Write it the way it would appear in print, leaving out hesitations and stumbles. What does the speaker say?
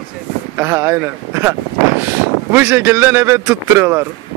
Aha, aynen. Bu şekilde nöbet tutturuyorlar.